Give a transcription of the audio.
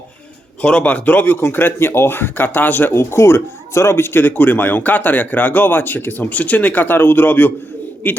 Chorobach drobiu, konkretnie o katarze u kur. Co robić, kiedy kury mają katar, jak reagować, jakie są przyczyny kataru u drobiu i